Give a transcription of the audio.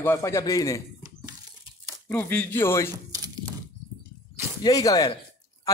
Agora pode abrir aí, né? Pro vídeo de hoje. E aí, galera?